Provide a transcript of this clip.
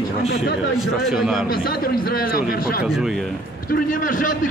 Właściwie stacjonarny, który pokazuje, który nie ma żadnych